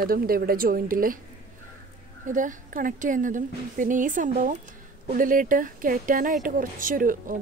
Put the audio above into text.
അതും ഇവിടെ ജോയിൻറ്റിൽ ഇത് കണക്ട് ചെയ്യുന്നതും. പിന്നെ ഈ സംഭവം ഉള്ളിലേട്ട് കയറ്റാനായിട്ട് കുറച്ചൊരു